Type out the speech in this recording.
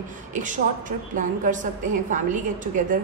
एक short trip plan कर सकते हैं, family get together.